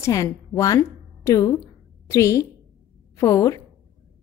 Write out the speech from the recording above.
Hand 1 2 3 4.